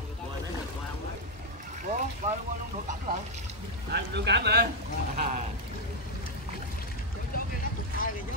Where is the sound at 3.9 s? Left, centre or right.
Right.